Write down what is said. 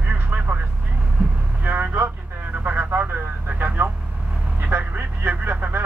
Vieux chemin forestier. Il y a un gars qui était un opérateur de camion. Il est arrivé, puis il a vu la femelle.